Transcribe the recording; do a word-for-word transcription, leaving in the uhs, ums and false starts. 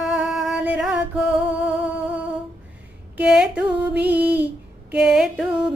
রাখো। কে তুমি, কে তুমি?